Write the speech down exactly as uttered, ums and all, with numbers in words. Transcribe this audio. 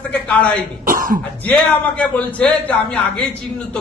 থেকে কাড়াইনি। আর যে আমাকে বলছে যে আমি আগেই চিহ্নিত।